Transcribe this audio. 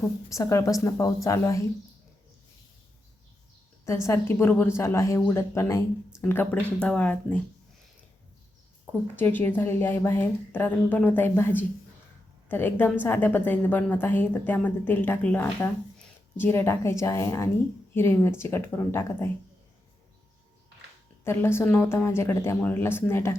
खूप सकाळपासून पाऊस चालू आहे, तर सारखी बरोबर चालू आहे, उडत पण नाही आणि कपडेसुद्धा वाळत नाही. खूप चिडचिड झालेली आहे बाहेर. तर आता मी बनवत आहे भाजी, तर एकदम साध्या पद्धतीने बनवत आहे. तर त्यामध्ये तेल टाकलं, आता जिरे टाकायचे आहे आणि हिरवी मिरची कट करून टाकत आहे. तर लसूण नव्हता माझ्याकडे, त्यामुळे लसूण नाही टाकलं.